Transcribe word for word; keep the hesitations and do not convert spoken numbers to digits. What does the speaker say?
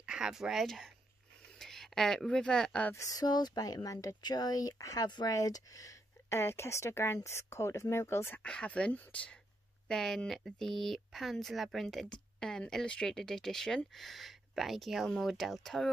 Have read. Uh, River of Souls by Amanda Joy, have read. Uh, Kester Grant's Court of Miracles, haven't. Then the Pan's Labyrinth um, Illustrated Edition by Guillermo del Toro.